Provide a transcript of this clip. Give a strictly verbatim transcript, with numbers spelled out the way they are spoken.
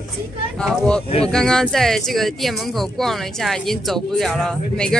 啊，我我刚刚在这个店门口逛了一下，已经走不了了，每个。